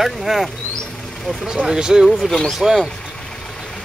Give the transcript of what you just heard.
Her, som vi kan se Uffe demonstrere.